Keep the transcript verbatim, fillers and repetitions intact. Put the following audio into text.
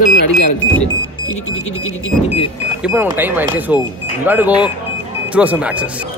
அடிக்க ஆரம்பிச்சிச்சு. கிஜி கிஜி கிஜி கிஜி கிஜி கிஜி. இப்போ நம்ம டைம் ஆயிடுச்சு. So we got to go throw some axes.